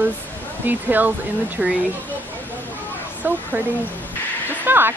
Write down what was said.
Details in the tree. So pretty. Just now.